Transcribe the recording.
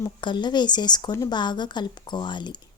ముక్కల్లో వేసేసుకొని బాగా కలుపుకోవాలి.